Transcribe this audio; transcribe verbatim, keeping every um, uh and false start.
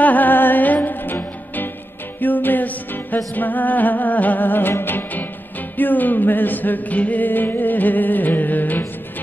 You'll miss her smile, you'll miss her kiss.